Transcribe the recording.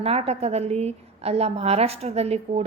ಕರ್ನಾಟಕದಲ್ಲಿ ಅಲ್ಲ, ಮಹಾರಾಷ್ಟ್ರದಲ್ಲಿ ಕೂಡ.